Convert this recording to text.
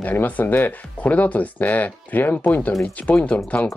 になりますんで、これだとですね、プレミアムポイントの1ポイントの単価。